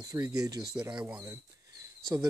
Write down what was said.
Three gauges that I wanted. So the